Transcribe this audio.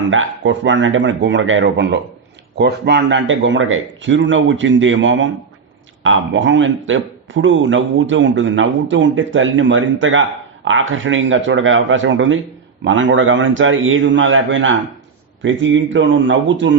కూష్మాండ అంటే మన గుమ్మడికాయ రూపంలో. కూష్మాండ అంటే గుమ్మడికాయ. చిరునవ్వు చిందే మోమం. ఆ మొహం ఎంత ఎప్పుడూ నవ్వుతూ ఉంటుంది. నవ్వుతూ ఉంటే తల్లిని మరింతగా ఆకర్షణీయంగా చూడగల అవకాశం ఉంటుంది. మనం కూడా గమనించాలి, ఏది ఉన్నా లేకపోయినా ప్రతి ఇంట్లోనూ నవ్వుతున్న.